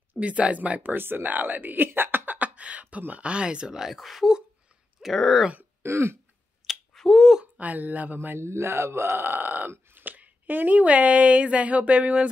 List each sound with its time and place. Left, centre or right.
0.2 s speech: right
0.9 s speech: right
2.0 s cough: right
2.3 s a sound: right
3.0 s speech: right; by 5.5 s centre
5.8 s throat clearing: right
6.7 s finger snapping: centre
7.5 s speech: right
8.4 s speech: right
9.2 s speech: right